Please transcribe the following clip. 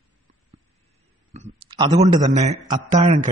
അതുകൊണ്ട് തന്നെ അത്താഴം.